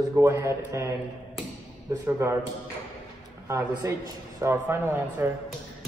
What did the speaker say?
Just go ahead and disregard this h. So our final answer